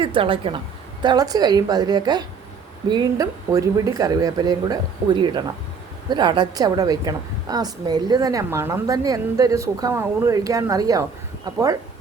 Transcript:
തിളയ്ക്കണം. തിളച്ച് കഴിയുമ്പോൾ അതിലേക്ക് വീണ്ടും ഒരു പിടി കറിവേപ്പിലയും കൂടെ ഊരിയിടണം. എന്നിട്ട് അടച്ചവിടെ വെക്കണം. ആ സ്മെല്ല് തന്നെ, മണം തന്നെ എന്തൊരു സുഖമാണ് ഊണ് കഴിക്കാനെന്നറിയാമോ? അപ്പോൾ.